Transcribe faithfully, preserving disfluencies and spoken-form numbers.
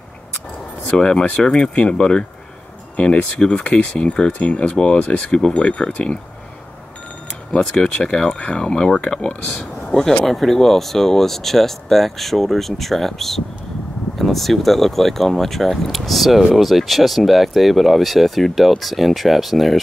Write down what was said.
So I have my serving of peanut butter and a scoop of casein protein as well as a scoop of whey protein. Let's go check out how my workout was. Workout went pretty well. So it was chest, back, shoulders, and traps. And let's see what that looked like on my tracking. So it was a chest and back day, but obviously I threw delts and traps in there as